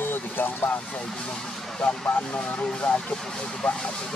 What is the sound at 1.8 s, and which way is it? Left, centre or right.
Speech, left.